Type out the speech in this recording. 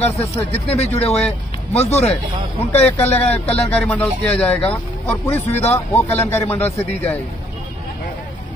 से जितने भी जुड़े हुए मजदूर है, उनका एक कल्याणकारी मंडल किया जाएगा और पूरी सुविधा वो कल्याणकारी मंडल से दी जाएगी।